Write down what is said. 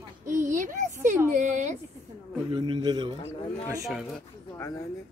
İyi misiniz? Bak önünde de var. Aşağıda. Anneanne.